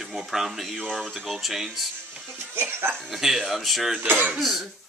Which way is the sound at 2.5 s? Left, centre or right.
Right.